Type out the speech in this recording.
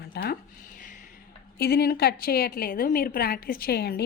అనమాట. ఇది నేను కట్ చేయట్లేదు, మీరు ప్రాక్టీస్ చేయండి.